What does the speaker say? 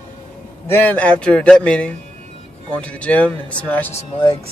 Then after that meeting, going to the gym and smashing some legs.